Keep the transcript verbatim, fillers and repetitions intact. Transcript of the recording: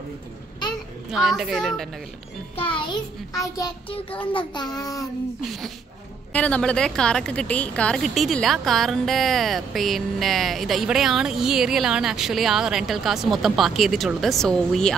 And ആ, എന്റെ കയ്യിലുണ്ട്, എന്റെ കയ്യിലുണ്ട്. ഉം. Guys, I get to go in the van. അങ്ങനെ നമ്മളിതേ കാറൊക്കെ കിട്ടി. കാറ് കിട്ടിയിട്ടില്ല. കാറിന്റെ പിന്നെ ഇത് ഇവിടെയാണ്, ഈ ഏരിയയിലാണ് ആക്ച്വലി ആ റെന്റൽ കാർസ് മൊത്തം പാർക്ക് ചെയ്തിട്ടുള്ളത്. So we.